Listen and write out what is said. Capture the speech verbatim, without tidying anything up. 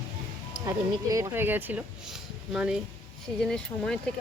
আর এমনিতে লেট হয়ে গেছিলো, মানে সিজনের সময় থেকে।